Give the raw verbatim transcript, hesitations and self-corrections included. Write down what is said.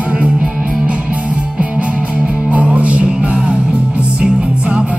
Ocean man, the secrets of a